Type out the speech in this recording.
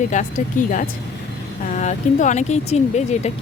গাছটা কী গাছ, কিন্তু অনেকেই চিনবে যে এটা।